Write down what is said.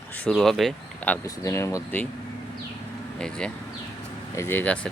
শুরু হবে আর কিছুদিনের মধ্যেই। এই যে গাছের।